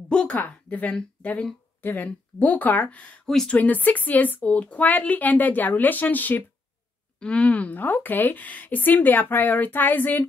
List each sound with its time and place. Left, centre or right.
0.1 s speech: centre
3.3 s speech: centre
3.5 s speech: centre